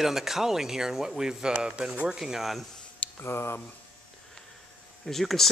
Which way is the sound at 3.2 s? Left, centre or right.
Left.